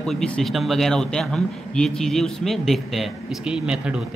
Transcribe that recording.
कोई भी सिस्टम वगैरह होते हैं, हम ये चीज़ें उसमें देखते हैं, इसके मेथड होते हैं।